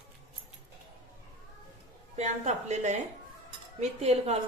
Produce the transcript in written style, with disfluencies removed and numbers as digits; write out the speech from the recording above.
Pan तापलेलं आहे, मी तेल घालून.